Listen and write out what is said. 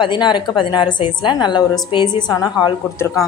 16க்கு 16 சைஸில் நல்ல ஒரு ஸ்பேசியஸான ஹால் கொடுத்துருக்காங்க.